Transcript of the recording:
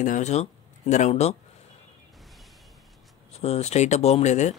இந்த மேட்சும் இந்த ரவுண்டும். ஸோ ஸ்ட்ரைட்டாக போக முடியாது.